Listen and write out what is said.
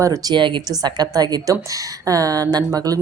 ರುಚಿಯಾಗಿತ್ತು, ಸಖತ್ತಾಗಿತ್ತು. ನನ್ನ ಮಗಳು.